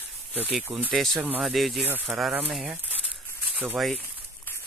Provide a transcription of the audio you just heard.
जो कि कुंतेश्वर महादेव जी का खरारा में है। तो भाई।